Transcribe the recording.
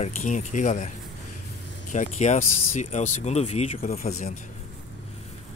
Parquinho aqui, galera. Que aqui é o segundo vídeo que eu tô fazendo.